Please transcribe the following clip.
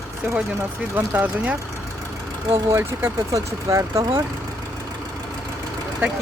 Сьогодні у нас відвантаження Вовольчика 504-го. Такі.